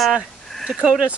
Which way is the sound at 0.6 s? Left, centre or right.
Centre.